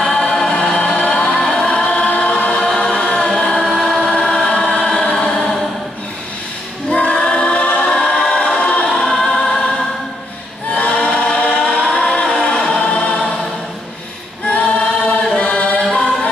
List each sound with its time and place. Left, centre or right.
0.0 s music: centre
1.9 s choir: left; by 4.0 s centre
4.0 s choir: centre
6.9 s choir: left
8.8 s choir: centre
10.7 s choir: left
15.3 s chant: left